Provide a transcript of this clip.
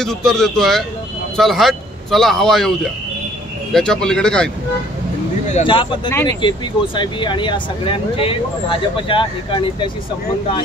उत्तर देतोय, चल हट, चला हवा येऊ द्या, याच्या पलीकडे काही नाही. ज्या पद्धतीने केपी गोसावी आणि या सगळ्यांचे भाजपच्या एका नेत्याशी संबंध.